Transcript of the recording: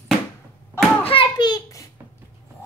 Oh, hi, peeps.